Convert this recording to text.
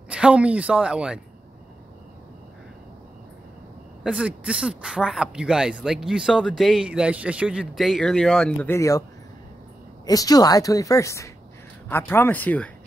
Tell me you saw that one. This is crap, you guys. Like, you saw the date that I showed you the date earlier on in the video. It's July 21st. I promise you.